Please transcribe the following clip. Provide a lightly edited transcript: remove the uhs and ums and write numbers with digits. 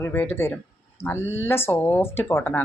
രൂപയായിട്ട് തരും. നല്ല സോഫ്റ്റ് കോട്ടണാണ്.